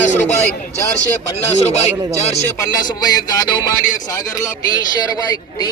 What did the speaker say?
रुपये, 450 रुपये, 450 रुपये. एक जाधव मान, एक सागरला. 300 रुपये.